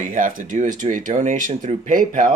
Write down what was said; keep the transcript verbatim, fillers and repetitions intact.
You have to do is do a donation through PayPal.